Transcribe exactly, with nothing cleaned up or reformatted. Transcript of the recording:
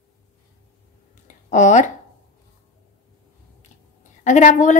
और अगर आप वो वाला।